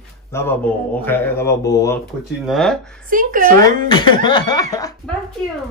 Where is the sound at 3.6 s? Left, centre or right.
Centre.